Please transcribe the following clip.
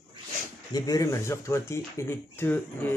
Libéré Merzouk Touati, il est